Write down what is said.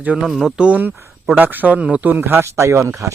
জন্য নতুন প্রোডাকশন, নতুন ঘাস, তাইওয়ান ঘাস।